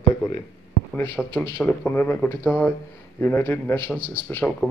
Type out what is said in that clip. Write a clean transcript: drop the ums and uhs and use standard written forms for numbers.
করে। 1947 সালে 15 মে গঠিত হয় United Nations special.